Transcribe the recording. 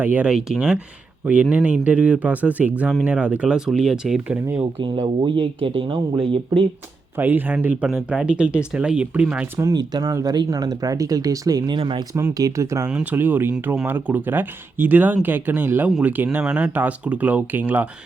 தயாராகிக்கிங்க. என்னென்ன interview process, examiner அதுக்கெல்லாம் சொல்லியாச்சு ஏற்கனவே, ஓகேங்களா? ஓஏ கேட்டிங்கன்னா உங்களை எப்படி ஃபைல் ஹேண்டில் பண்ண, ப்ராக்டிக்கல் டெஸ்ட் எல்லாம் எப்படி மேக்ஸிமம் இத்தனை நாள் வரைக்கும் நடந்த ப்ராக்டிக்கல் டெஸ்ட்டில் என்னென்ன மேக்ஸிமம் கேட்டிருக்கிறாங்கன்னு சொல்லி ஒரு இன்ட்ரோ மாதிரி கொடுக்குறேன். இதுதான் கேட்கணும் இல்லை, உங்களுக்கு என்ன வேணால் டாஸ்க் கொடுக்கல, ஓகேங்களா?